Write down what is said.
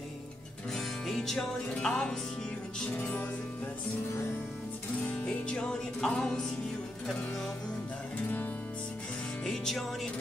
Hey Johnny, I was here and she was the best friend. Hey Johnny, I was here and heaven overnight. Hey Johnny.